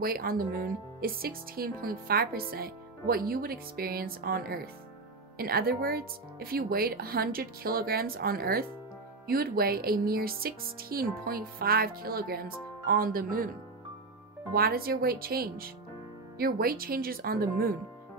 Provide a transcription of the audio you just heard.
Weight on the moon is 16.5% what you would experience on Earth. In other words, if you weighed 100 kilograms on Earth, you would weigh a mere 16.5 kilograms on the moon. Why does your weight change? Your weight changes on the moon.